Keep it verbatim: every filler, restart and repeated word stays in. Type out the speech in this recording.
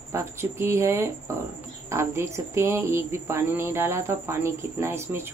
पक चुकी है और आप देख सकते हैं एक भी पानी नहीं डाला था, पानी कितना इसमें।